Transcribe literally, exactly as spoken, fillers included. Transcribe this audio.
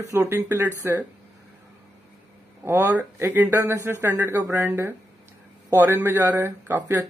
Floating plates है और एक इंटरनेशनल स्टैंडर्ड का ब्रांड है, फॉरेन में जा रहा है, काफी।